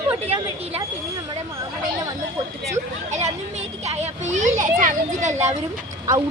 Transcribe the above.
പൊട്ടിക്കാൻ പറ്റിയില്ല. പിന്നെ നമ്മുടെ മാമ തന്നെ വന്ന് പൊട്ടിച്ചു. എല്ലാവരും മേത്തിക്കായി. അപ്പോൾ ഈ ചാലഞ്ചിൽ എല്ലാവരും.